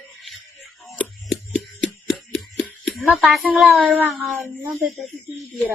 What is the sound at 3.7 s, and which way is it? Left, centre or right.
Child singing, right.